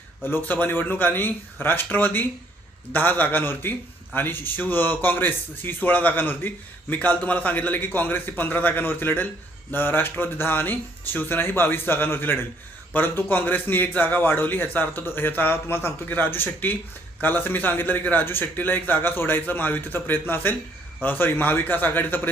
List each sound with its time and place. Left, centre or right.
0.3 s a man's voice: left